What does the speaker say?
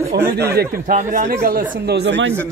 Onu diyecektim. Tamirhane galasında o zaman.